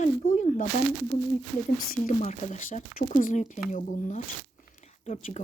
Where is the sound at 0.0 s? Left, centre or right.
Left.